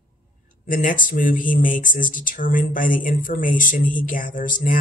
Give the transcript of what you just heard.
The next move he makes is determined by the information he gathers now.